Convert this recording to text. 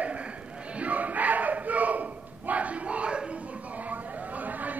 Amen. You'll never do what you want to do for God, but when